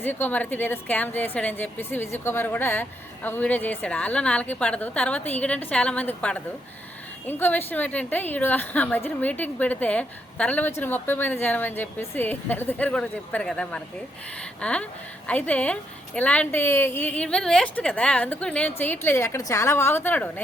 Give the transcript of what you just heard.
విజయ్ కుమార్ అయితే ఏదో స్కామ్ చేశాడని చెప్పేసి విజయ్ కుమార్ కూడా ఒక వీడియో చేశాడు. వాళ్ళు నాలుగే పడదు, తర్వాత ఈడంటే చాలా మందికి పడదు. ఇంకో విషయం ఏంటంటే ఈడు ఆ మధ్యన మీటింగ్ పెడితే తరలి వచ్చిన 30 మంది జనం అని చెప్పేసి లలిత గారు కూడా చెప్పారు కదా మనకి. అయితే ఇలాంటి ఈ మీద వేస్ట్ కదా, అందుకు నేను చేయట్లేదు. అక్కడ చాలా వాగుతున్నాడు.